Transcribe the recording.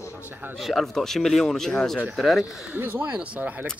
شي حاجة. شي 1000 دولار، شي مليون وشي حاجة الدراري. هي زوينة الصراحة الا.